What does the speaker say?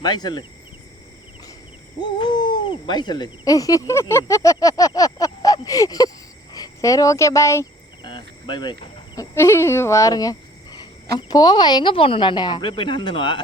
பாய் சொல்லு. பாய் சொல்லு. சரி, okay, bye. Bye bye. பாருங்க, போவா. எங்கே போகணும் நான்? அப்படியே போய் நடந்துன்னு வா.